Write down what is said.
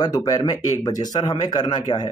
दोपहर में 1 बजे। सर हमें करना क्या है?